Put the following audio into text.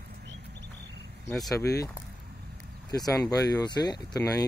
मैं सभी किसान भाइयों से इतना ही।